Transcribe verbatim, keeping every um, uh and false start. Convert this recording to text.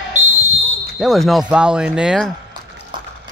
There was no foul in there.